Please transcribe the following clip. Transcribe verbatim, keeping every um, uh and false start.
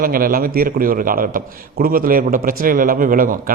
எல்லாமே தீரக்கூடிய ஒரு காலகட்டம். குடும்பத்தில் ஏற்பட்ட பிரச்சனைகள் எல்லாமே விலகும்.